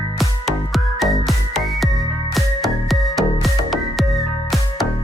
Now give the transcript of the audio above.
(no speech)